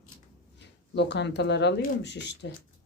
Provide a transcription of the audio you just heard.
Lokantalar alıyormuş işte.